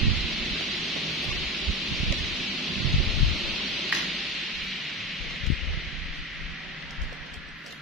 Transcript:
(no speech)